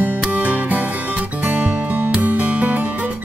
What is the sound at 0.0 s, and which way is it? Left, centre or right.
Music, right.